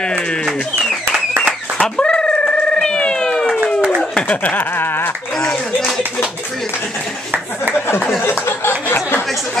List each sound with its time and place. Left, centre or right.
1.8 s cat: centre
4.3 s a sound: left
8.2 s speech: left